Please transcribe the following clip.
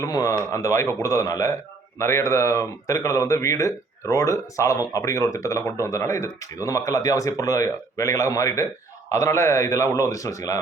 அந்த வாய்ப்பை கொடுத்ததுனால நிறைய இடத்த தெருக்களில் வந்து வீடு, ரோடு, சாலமம் அப்படிங்கிற ஒரு திட்டத்தெல்லாம் கொண்டு வந்ததுனால இது வந்து மக்கள் அத்தியாவசிய பொருள் வேலைகளாக மாறிட்டு அதனால் இதெல்லாம் உள்ளே வந்துருச்சுன்னு வச்சுங்களேன்.